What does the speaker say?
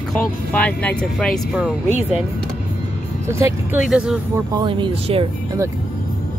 Called Five Nights at Freddy's for a reason. So technically this is for Polly and me to share. And look.